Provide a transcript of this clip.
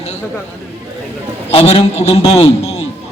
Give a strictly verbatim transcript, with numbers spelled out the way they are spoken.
അവരും കുടുംബവും.